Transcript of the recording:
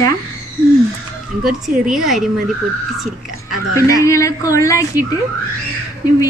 എനിക്കൊരു ചെറിയ കാര്യം മതി പൊട്ടിച്ചിരിക്ക. പിന്നെ നിങ്ങളെ കൊള്ളാക്കിയിട്ട്.